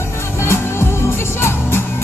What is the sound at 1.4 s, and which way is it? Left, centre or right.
Music, left.